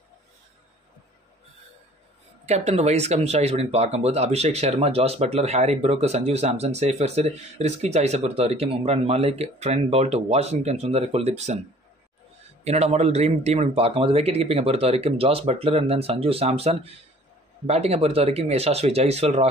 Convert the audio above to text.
Captain vice captain choice அப்படின்னு பார்க்கும்போது Abhishek Sharma, Jos Buttler, Harry Brook, Sanju Samson safer side. Risky சாய்ஸை பொறுத்த வரைக்கும் Umran Malik, Trent Boult, Washington Sundar, Kuldeep Sen. என்னோட model dream team அப்படின்னு பார்க்கும்போது wicket கீப்பிங்கை பொறுத்த வரைக்கும் Jos Buttler and then Sanju Samson. பேட்டிங்கை பொறுத்த வரைக்கும் யசஸ்வி ஜெய்ஸ்வால்,